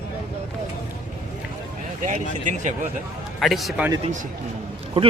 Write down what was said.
250-300 होतं. 250, 275. कुठलं?